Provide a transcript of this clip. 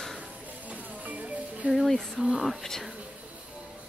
They're really soft.